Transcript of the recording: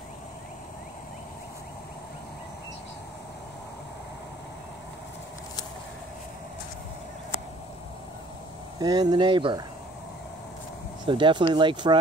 And the neighbor. So definitely lakefront.